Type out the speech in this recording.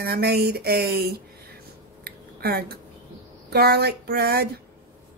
And I made a garlic bread.